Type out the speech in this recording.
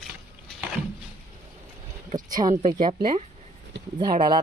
तर छानपैकी आपल्या झाडाला.